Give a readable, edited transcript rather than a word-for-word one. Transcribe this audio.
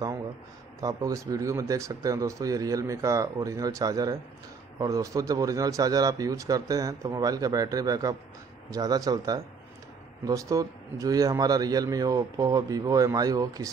बताऊंगा। तो आप लोग इस वीडियो में देख सकते हैं दोस्तों, ये Realme का ओरिजिनल चार्जर है। और दोस्तों जब ओरिजिनल चार्जर आप यूज करते हैं तो मोबाइल का बैटरी बैकअप ज़्यादा चलता है। दोस्तों जो ये हमारा Realme हो, ओप्पो हो, वीवो, MI हो, किसी।